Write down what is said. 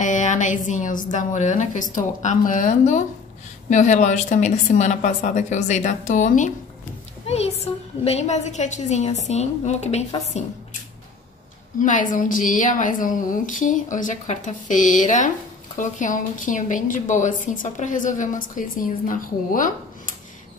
Anéisinhos da Morana, que eu estou amando. Meu relógio também da semana passada que eu usei da Tommy. É isso, bem basiquetezinho assim, um look bem facinho. Mais um dia, mais um look. Hoje é quarta-feira. Coloquei um lookinho bem de boa assim, só pra resolver umas coisinhas na rua.